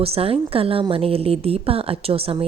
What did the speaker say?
ಸಾಯಂಕಾಲ ಮನೆಯಲ್ಲಿ ದೀಪ ಹಚ್ಚೋ ಸಮಯ.